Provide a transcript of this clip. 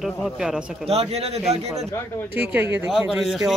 बहुत प्यारा सा कलर, ठीक है। ये देखिए जी इसके।